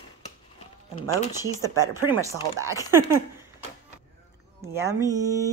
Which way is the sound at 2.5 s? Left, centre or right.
Centre.